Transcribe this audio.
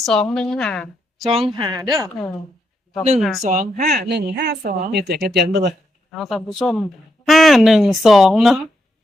215 25เด้อ เออ 125 152 นี่แจกแค่เตียนเบิดเลย เอาท่านผู้ชม512เนาะ